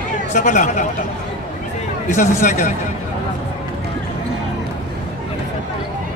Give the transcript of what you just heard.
Isa pa lang. Isa sa second.